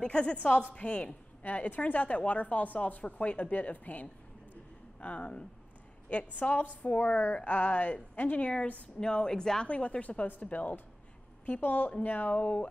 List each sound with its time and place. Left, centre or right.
0.0 s a woman's voice: left
9.7 s a woman's voice: left